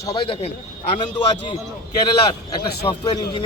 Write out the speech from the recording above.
সবাই দেখেন, আনন্দ আজি কেরালার একটা সফটওয়্যার ইঞ্জিনিয়ার।